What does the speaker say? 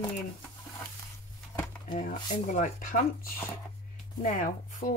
In our envelope punch. Now for